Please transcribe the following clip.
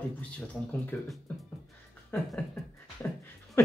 Tes pouces, tu vas te rendre compte que...